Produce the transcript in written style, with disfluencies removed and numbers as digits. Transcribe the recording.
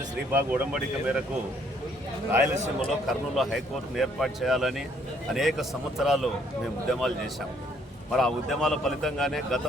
శ్రీబాగ్ ఒడంబడిక మేరకు రాయలసీమలో కర్నూలులో హైకోర్టును ఏర్పాటు చేయాలని అనేక సంవత్సరాలు మేము ఉద్యమాలు చేశాం. మరి ఆ ఉద్యమాల ఫలితంగానే గత